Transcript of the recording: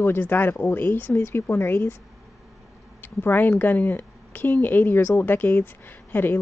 People just died of old age. Some of these people in their 80s. Brian Gunn King, 80 years old, decades, had a